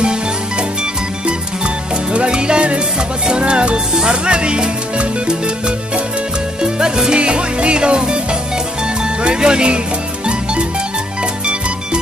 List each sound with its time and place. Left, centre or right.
2.1 s music: right
3.3 s speech: right
6.6 s salsa music: right
7.2 s speech: right
9.2 s speech: right